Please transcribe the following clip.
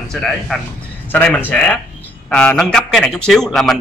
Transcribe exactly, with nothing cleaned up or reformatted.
Mình sẽ để thành sau đây mình sẽ à, nâng cấp cái này chút xíu là mình.